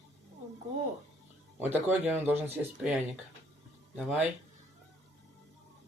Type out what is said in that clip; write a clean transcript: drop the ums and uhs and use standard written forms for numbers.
Ого. Вот такой Гена должен съесть пряник. Давай.